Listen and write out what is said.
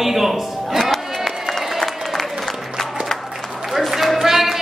Eagles. We're so proud of